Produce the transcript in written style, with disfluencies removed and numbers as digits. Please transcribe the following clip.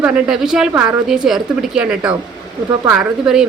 പറഞ്ഞിട്ട് വിശാൽ പാർവതിയെ ചേർത്ത് പിടിക്കുകയാണ് കേട്ടോ. അപ്പോൾ പാർവതി പറയും,